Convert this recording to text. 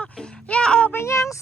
อย่าออกไปย่าง